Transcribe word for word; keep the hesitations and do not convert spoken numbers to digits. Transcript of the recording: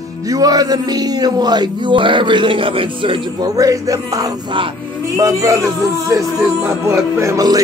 You are the meaning of life. You are everything I've been searching for. Raise them bottles high. My brothers and sisters, my blood family.